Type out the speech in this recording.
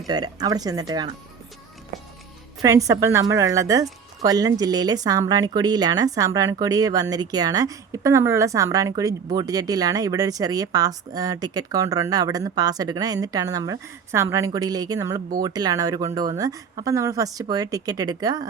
വരാം, അവിടെ ചെന്നിട്ട് കാണാം. ഫ്രണ്ട്സ്, അപ്പോൾ നമ്മളുള്ളത് കൊല്ലം ജില്ലയിലെ സാമ്പ്രാണിക്കൊടിയിലാണ്. സാമ്പ്രാണിക്കൊടിയിൽ വന്നിരിക്കുകയാണ്. ഇപ്പം നമ്മളുള്ള സാമ്പ്രാണിക്കൊടി ബോട്ട് ജെട്ടിയിലാണ്. ഇവിടെ ഒരു ചെറിയ പാസ് ടിക്കറ്റ് കൗണ്ടറുണ്ട്. അവിടെ നിന്ന് പാസ് എടുക്കണം. എന്നിട്ടാണ് നമ്മൾ സാമ്പ്രാണിക്കൊടിയിലേക്ക് നമ്മൾ ബോട്ടിലാണ് അവർ കൊണ്ടുപോകുന്നത്. അപ്പം നമ്മൾ ഫസ്റ്റ് പോയി ടിക്കറ്റ് എടുക്കുക.